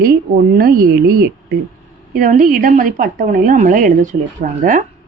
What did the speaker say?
178. இதை வந்து இடமதிப்பு அட்டவணையில் நம்மளை எழுத சொல்லியிருக்கிறாங்க.